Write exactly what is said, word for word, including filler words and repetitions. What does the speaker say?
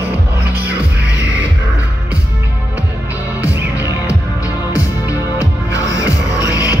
Want to hear.